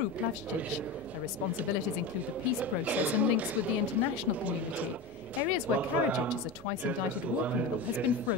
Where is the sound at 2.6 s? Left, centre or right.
Right.